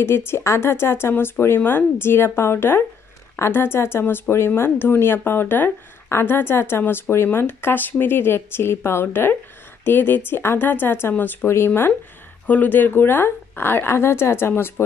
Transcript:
দিচ্ছি আধা চা চামচ পরিমাণ জিরা পাউডার, আধা চা চামচ পরিমাণ ধনিয়া পাউডার, আধা চা চামচ পরিমাণ কাশ্মীরি red chilli powder, দিয়ে দিচ্ছি আধা চা চামচ পরিমাণ হলুদের গুঁড়া আর আধা চা চামচ।